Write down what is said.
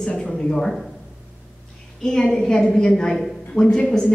Central New York. And it had to be a night when Dick was